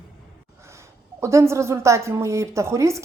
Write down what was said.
Один з результатів моєї птахорізки.